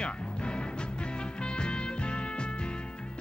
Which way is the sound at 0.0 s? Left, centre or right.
Left.